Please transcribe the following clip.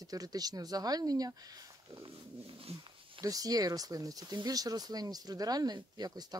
Теоретичне узагальнення до всієї рослинності. Тим більше рослинність рудеральна, якось так.